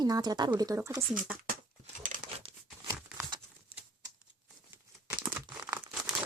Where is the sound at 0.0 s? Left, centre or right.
Centre.